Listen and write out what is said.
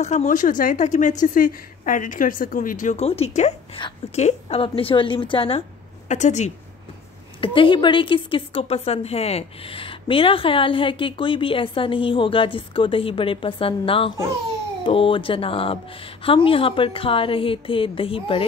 खामोश हो जाएं ताकि मैं अच्छे से एडिट कर सकूं वीडियो को, ठीक है? ओके, अब अपने शोर नहीं मचाना। अच्छा जी, दही बड़े किस किस को पसंद हैं? मेरा ख्याल है कि कोई भी ऐसा नहीं होगा जिसको दही बड़े पसंद ना हो। तो जनाब हम यहाँ पर खा रहे थे दही बड़े।